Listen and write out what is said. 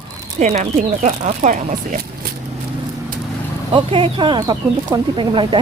เทน้ำทิ้งแล้วก็เอาค่อยเอามาเสียบ โอเคค่ะ ขอบคุณทุกคนที่เป็นกำลังใจ